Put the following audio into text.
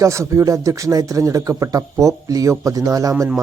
സഭയുടെ അധ്യക്ഷനായി തിരഞ്ഞെടുക്കപ്പെട്ട പോപ്പ് ലിയോ 14-ാമൻ.